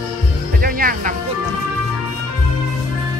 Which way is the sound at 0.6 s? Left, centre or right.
Right.